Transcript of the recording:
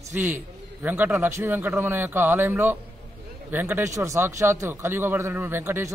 శ్రీ లక్ష్మీ వెంకటరమణ యొక్క ఆలయంలో వెంకటేశ్వర సాక్షాత్ కలియుగ వెంకటేశ్వర.